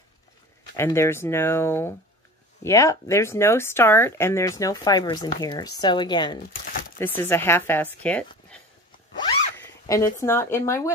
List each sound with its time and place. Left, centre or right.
0.7 s speech: centre
9.1 s zipper: centre